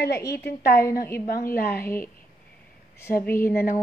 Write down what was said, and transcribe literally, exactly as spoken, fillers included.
Laitin tayo ng ibang lahi. Sabihin na.